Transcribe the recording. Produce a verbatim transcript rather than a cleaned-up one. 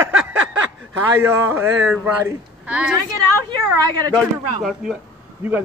Hi, y'all. Hey, everybody. Hi. Can I get out here or I gotta turn No, you, around? You, you, you guys.